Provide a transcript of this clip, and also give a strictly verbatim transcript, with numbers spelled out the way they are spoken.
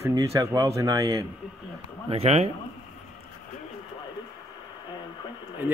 From New South Wales in A M. Okay? And